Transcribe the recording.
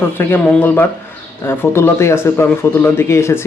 হচ্ছে গিয়ে মঙ্গলবার ফতুল্লাতেই আছে, তো আমি ফতুল্লার দিকে এসেছি।